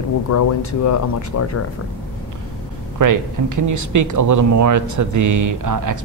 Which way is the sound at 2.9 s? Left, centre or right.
Right.